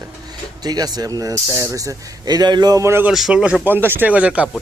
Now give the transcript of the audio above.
ঠিক আছে, আপনার চায়া রয়েছে। এটা হইলো মনে করেন 1650 টাকা গজের কাপড়।